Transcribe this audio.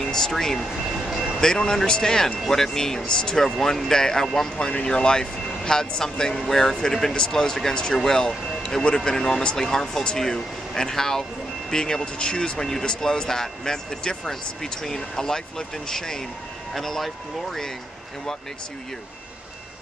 Mainstream, they don't understand what it means to have one day, at one point in your life, had something where if it had been disclosed against your will, it would have been enormously harmful to you, and how being able to choose when you disclose that meant the difference between a life lived in shame and a life glorying in what makes you you.